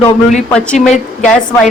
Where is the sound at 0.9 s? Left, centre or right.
Left.